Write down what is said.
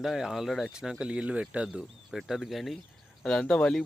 Already వచ్చినాక నీళ్ళు పెట్టద్దు కానీ అదంతా.